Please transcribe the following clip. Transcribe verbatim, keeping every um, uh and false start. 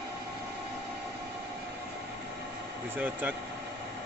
This is our chuck.